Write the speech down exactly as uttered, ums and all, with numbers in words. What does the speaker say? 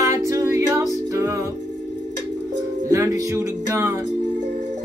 To your stuff. Learn to shoot a gun.